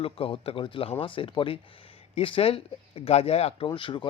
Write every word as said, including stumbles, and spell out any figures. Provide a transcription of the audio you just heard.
লোককে হত্যা করেছিল হামাস। এরপরই ইসরায়েল গাজায় আক্রমণ শুরু করে।